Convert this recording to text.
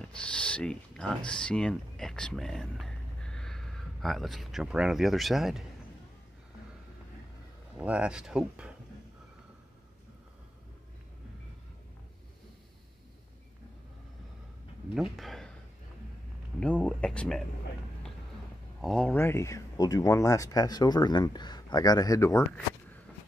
Let's see. Not seeing X-Men. All right, let's jump around to the other side. Last hope. Nope. No X-Men. Alrighty. We'll do one last pass over, and then I got to head to work.